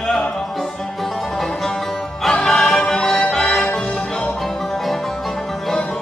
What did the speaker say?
I'm on my way back to shore.